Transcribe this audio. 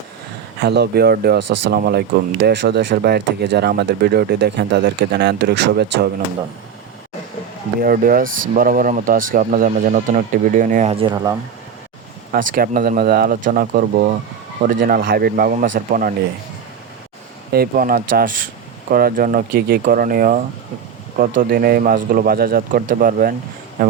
Hello viewers, আসসালামু আলাইকুম। দেশ ও দেশের বাইরে থেকে যারা আমাদের ভিডিওটি দেখেন তাদেরকে জানাই আন্তরিক শুভেচ্ছা অভিনন্দন। ভিউয়ার্স, বরাবরের মতো আজকে আপনাদের মাঝে নতুন একটি ভিডিও নিয়ে হাজির হলাম। আজকে আপনাদের মাঝে আলোচনা করব অরিজিনাল হাইব্রিড মাগুর মাছের পোনা নিয়ে। এই পোনা চাষ করার জন্য কি কি করণীয়, কতদিনে এই মাছগুলো বাজারজাত করতে পারবেন।